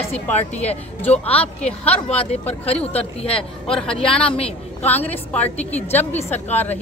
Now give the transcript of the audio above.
ऐसी पार्टी है जो आपके हर वादे पर खरी उतरती है। और हरियाणा में कांग्रेस पार्टी की जब भी सरकार रही।